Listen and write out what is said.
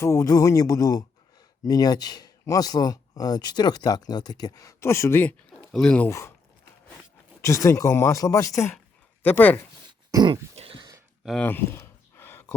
У двигуні буду міняти масло чотирьохтактне таке. То сюди линув чистенького масла, бачите? Тепер.